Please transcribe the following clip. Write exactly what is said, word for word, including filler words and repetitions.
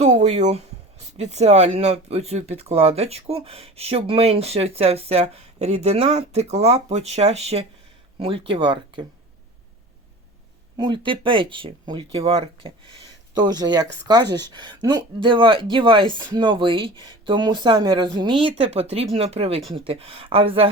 Використовую спеціально оцю підкладочку, щоб менше оця вся рідина текла по чаші мультиварки. Мультипечі, мультиварки. Тоже, як скажеш. Ну, девайс новий, тому, самі розумієте, потрібно привикнути. А взагалі.